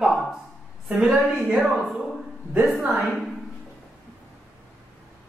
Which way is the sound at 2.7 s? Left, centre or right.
Centre.